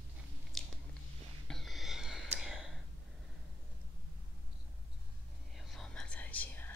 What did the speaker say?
Eu vou massagear.